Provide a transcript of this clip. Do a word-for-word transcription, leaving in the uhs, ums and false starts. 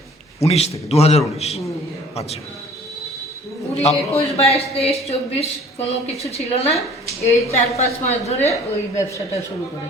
উনিশ থেকে, দু হাজার উনিশ। আচ্ছা। কুড়ি, একুশ, বাইশ, তেইশ, চব্বিশ কোনো কিছু ছিল না। এই চার পাঁচ মাস ধরে ওই ব্যবসাটা শুরু করে।